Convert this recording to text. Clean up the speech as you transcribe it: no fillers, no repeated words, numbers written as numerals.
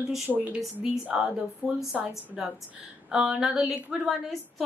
To show you this, these are the full size products. Now the liquid one is